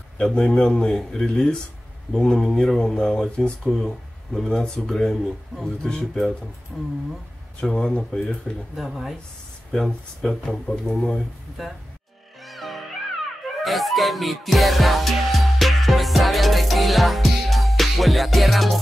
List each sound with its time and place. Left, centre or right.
0.2 s speech: centre
8.7 s speech: centre
11.6 s speech: centre
12.4 s music: centre